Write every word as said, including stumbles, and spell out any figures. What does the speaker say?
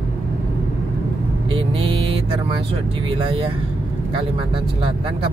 Ini termasuk di wilayah Kalimantan Selatan.